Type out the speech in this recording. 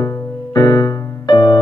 (no speech)